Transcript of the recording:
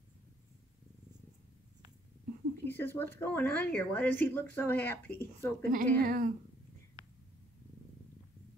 She says, what's going on here? Why does he look so happy, so content? I know.